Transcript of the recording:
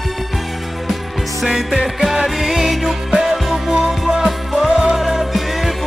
Sem ter carinho pelo mundo afora, vivo.